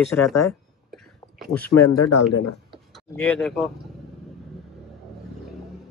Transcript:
रहता है उसमें अंदर डाल देना। ये देखो।